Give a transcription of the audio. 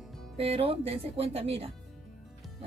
Pero dense cuenta, mira.